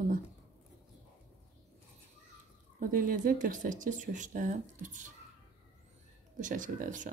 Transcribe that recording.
Buna. O da eləyəcək 48 kökdə 3. Bu şəkildə uşaqlar.